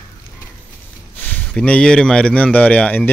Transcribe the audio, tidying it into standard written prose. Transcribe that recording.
പിന്നെ ഈ ഒരു മരുന്ന് എന്താ പറയുക, എന്തിനാ?